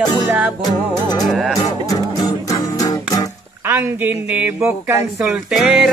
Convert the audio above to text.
Labo. Ang ginibo kang soltero.